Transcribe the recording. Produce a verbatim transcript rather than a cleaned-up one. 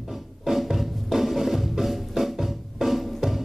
(no speech)